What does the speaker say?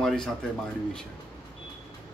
તમારી સાથે માંડવી છે.